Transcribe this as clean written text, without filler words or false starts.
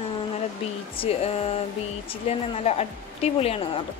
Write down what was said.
നല്ല ബീച്ചിൽ തന്നെ നല്ല അടിപൊളിയാണ്.